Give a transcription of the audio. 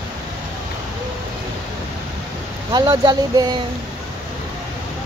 Hello, Jollibee.